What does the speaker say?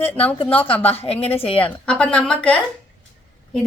നമുക്ക് നോക്കാം ബാ എങ്ങനെ ചെയ്യാന്ന്. അപ്പം നമുക്ക്.